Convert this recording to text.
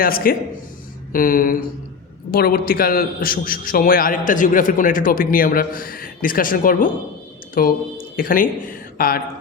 আজকে। পরবর্তীকাল সময়ে আরেকটা জিওগ্রাফির কোনো একটা টপিক নিয়ে আমরা ডিসকাশন করব। তো এখানেই আর।